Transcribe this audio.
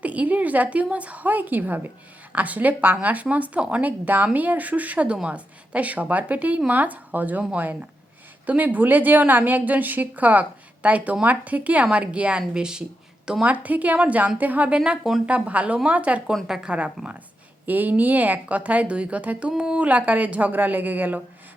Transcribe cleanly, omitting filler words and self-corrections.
তো ইলিশ জাতীয় মাছ হয় কিভাবে? আসলে পাঙাশ মাছ তো অনেক দামি আর সুস্বাদু মাছ, তাই সবার পেটেই মাছ হজম হয় না। তুমি ভুলে যেও না আমি একজন শিক্ষক, তাই তোমার থেকে আমার জ্ঞান বেশি। তোমার থেকে আমার জানতে হবে না কোনটা ভালো মাছ আর কোনটা খারাপ মাছ। এই নিয়ে এক কথায় দুই কথায় তুমুল আকারে ঝগড়া লেগে গেল।